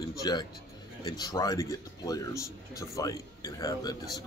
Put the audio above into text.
Inject and try to get the players to fight and have that disagreement.